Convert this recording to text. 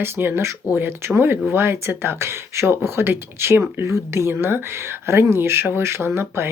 Пояснює наш уряд, чому відбувається так, що виходить, чим людина раніше вийшла на пенсію.